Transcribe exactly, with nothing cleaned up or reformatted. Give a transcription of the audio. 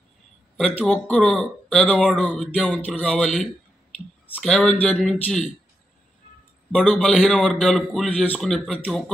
ప్రతి ఒక్కరూ పేదవాడు విద్యావంతులు కావాలి. స్కావెంజర్ నుంచి బడుగు బలహీన వర్గాలు కూలి చేసుకునే ప్రతి ఒక్కరు.